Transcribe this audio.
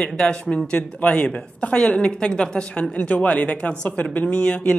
11 من جد رهيبة. تخيل انك تقدر تشحن الجوال إذا كان 0% إلى.